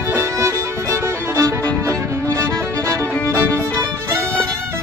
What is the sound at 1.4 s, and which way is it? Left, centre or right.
Music, right.